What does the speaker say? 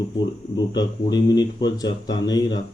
দুপুর 2টা 20 মিনিট পর যাত্রা নেই। রাত।